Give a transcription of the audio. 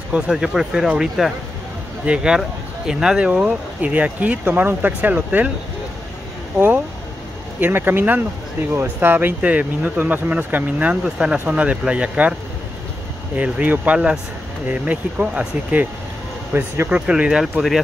Cosas. Yo prefiero ahorita llegar en ADO y de aquí tomar un taxi al hotel o irme caminando. Digo, está a 20 minutos más o menos caminando, está en la zona de Playacar, el Río Palace, México, así que pues yo creo que lo ideal podría